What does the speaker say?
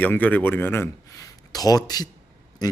연결해 버리면은 더.